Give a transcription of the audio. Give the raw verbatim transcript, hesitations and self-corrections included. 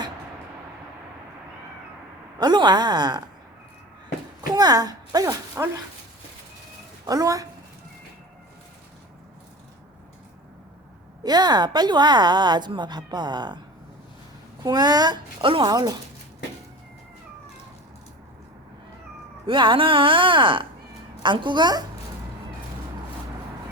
얼른 와. 콩아, 빨리 와. 얼른 와. 얼른 와. 야, 빨리 와. 아줌마 바빠. 콩아, 얼른 와, 얼른. 왜 안 와? 안고 가?